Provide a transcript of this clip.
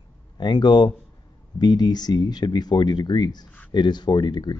Angle BDC should be 40 degrees. It is 40 degrees.